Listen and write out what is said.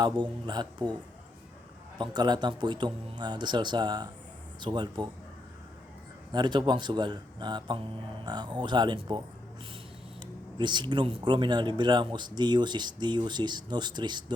Sabong lahat po. Pangkalatan po itong dasal sa sugal po. Narito po ang sugal na pang uusalin po. Resignum crimina liberamus Diosis Diosis Nostris.